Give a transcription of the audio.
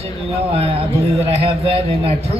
You know, I believe that I have that, and I prove.